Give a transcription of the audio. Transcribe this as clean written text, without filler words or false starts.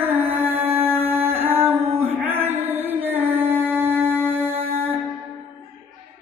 أوحينا.